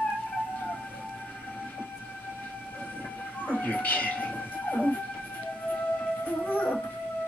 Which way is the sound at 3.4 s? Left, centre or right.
Left.